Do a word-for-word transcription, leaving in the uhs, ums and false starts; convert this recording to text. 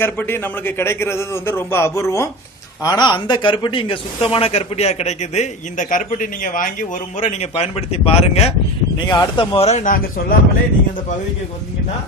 கருப்பட்டி நம்மளுக்கு கிடைக்கிறது வந்து ரொம்ப அபூர்வம். ஆனா அந்த கருப்பட்டி இங்க சுத்தமான கருப்பட்டியா கிடைக்குது. இந்த கருப்பட்டி நீங்க வாங்கி ஒரு முறை நீங்க பயன்படுத்தி பாருங்க. நீங்க அடுத்த முறை நாங்க சொல்லாமலே நீங்க அந்த பகுதிக்கு வந்தீங்கன்னா.